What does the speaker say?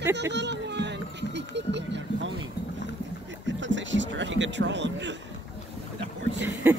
The little one. Pony. Looks like she's trying to control him. The horse.